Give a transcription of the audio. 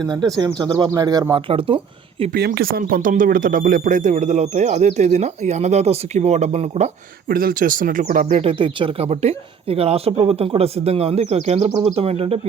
ఏంటంటే సీఎం చంద్రబాబు నాయుడు గారు మాట్లాడుతూ ఈ పీఎం కిసాన్ 19వ విడత డబ్బులు ఎప్పుడైతే విడుదలవుతాయో అదే తేదీన ఈ అన్నదాత సుఖీభవ డబ్బులను కూడా విడుదల చేస్తున్నట్లు కూడా అప్డేట్ అయితే ఇచ్చారు. కాబట్టి ఇక రాష్ట్ర ప్రభుత్వం కూడా సిద్ధంగా ఉంది. ఇక కేంద్ర ప్రభుత్వం ఏంటంటే